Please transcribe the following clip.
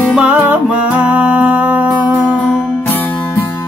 Mama.